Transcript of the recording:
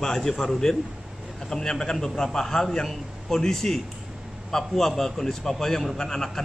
Pak Haji Fahrudin akan menyampaikan beberapa hal yang kondisi Papua yang merupakan anak.